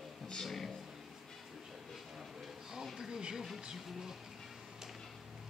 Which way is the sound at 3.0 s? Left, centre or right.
Right.